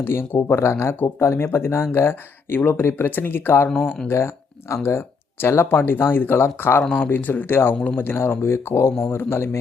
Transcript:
கூப்பிடுறாங்க. கூப்பிட்டாலுமே பார்த்தீங்கன்னா அங்கே இவ்வளோ பெரிய பிரச்சனைக்கு காரணம் அங்கே செல்லப்பாண்டி தான் இதுக்கெல்லாம் காரணம் அப்படின்னு சொல்லிட்டு அவங்களும் பார்த்தீங்கன்னா ரொம்பவே கோபமாகவும் இருந்தாலுமே.